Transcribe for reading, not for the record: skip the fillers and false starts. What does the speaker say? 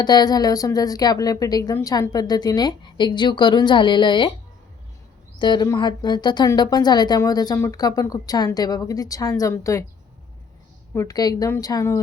तयार झाल्यावर समजायचं की आपलं पीठ एकदम छान पद्धतीने एकजीव करून झालेलं आहे. तर आता थंड पण झालं, त्यामुळे त्याचा मुटका पण खूप छान ते बाबा किती छान जमतोय मुटका, एकदम छान.